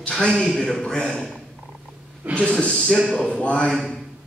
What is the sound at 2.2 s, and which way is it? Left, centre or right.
Speech, right.